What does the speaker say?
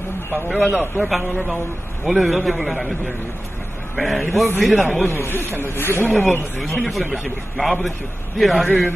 别玩了，那帮我，那帮我，我那个你不能干的。没，我自己来，我不，事情你不能不行，那不得行。你那个。